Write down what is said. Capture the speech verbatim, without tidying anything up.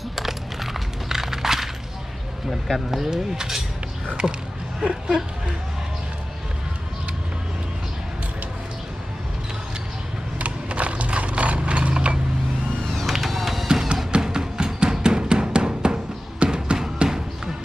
เหมือนกันเลย